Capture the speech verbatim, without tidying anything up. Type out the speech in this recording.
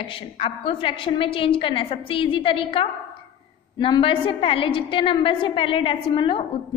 आपको फ्रैक्शन में चेंज करना है। सबसे इजी तरीका, नंबर से पहले, जितने नंबर से पहले डेसिमल हो उतने।